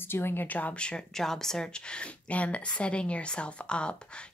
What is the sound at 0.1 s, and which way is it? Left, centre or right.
Speech, left.